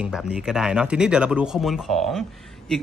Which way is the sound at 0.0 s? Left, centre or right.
Centre.